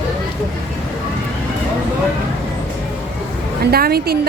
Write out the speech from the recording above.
Ang daming tinda.